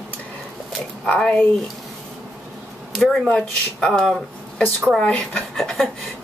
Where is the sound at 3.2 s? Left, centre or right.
Centre.